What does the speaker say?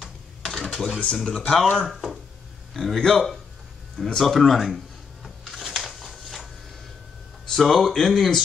Gonna plug this into the power, and there we go. And it's up and running. So in the